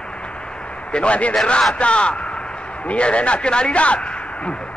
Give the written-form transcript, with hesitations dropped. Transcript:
Que no es ni de raza, ni es de nacionalidad.